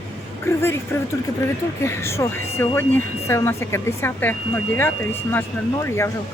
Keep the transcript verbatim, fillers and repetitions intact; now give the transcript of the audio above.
Кривий Ріг, привітульки, привітульки. Що сьогодні? Це у нас яке десяте нуль дев'яте, вісімнадцята нуль нуль. Я вже в